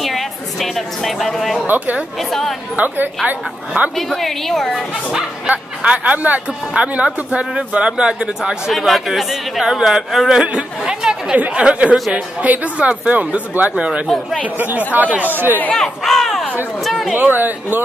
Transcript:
Your ass and stand up tonight, by the way. Okay. It's on. Okay. Maybe we're an Eeyore. I'm not. I mean, I'm competitive, but I'm not gonna talk shit about this. I'm not competitive. Okay. Hey, this is on film. This is blackmail right here. Oh, right. She's talking shit. Ah, darn it. Laura.